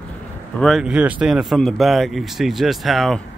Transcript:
Right here, standing from the back, you can see just how